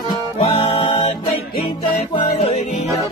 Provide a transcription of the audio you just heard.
Quarta e quinta e quando iria.